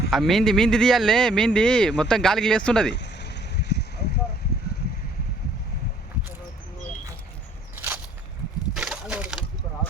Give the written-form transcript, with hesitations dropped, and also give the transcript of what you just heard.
ఆ మీంది మీంది తీయాలే, మీంది మొత్తం గాలికి లేస్తున్నది.